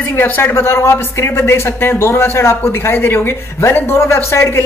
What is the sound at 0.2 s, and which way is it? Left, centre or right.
A woman's voice, left.